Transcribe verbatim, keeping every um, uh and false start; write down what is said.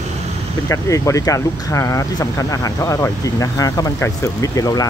เป็นกันเองบริการลูกค้าที่สำคัญอาหารเขาอร่อยจริงนะฮะข้าวมันไก่เสริมมิตรเดี๋ยวเราลา